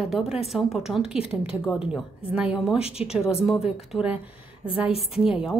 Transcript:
Dobre są początki w tym tygodniu. Znajomości czy rozmowy, które zaistnieją,